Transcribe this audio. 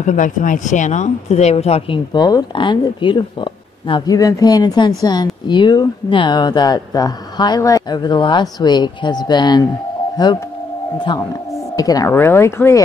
Welcome back to my channel. Today we're talking bold and beautiful. Now, if you've been paying attention, you know that the highlight over the last week has been Hope and Thomas. Making it really clear.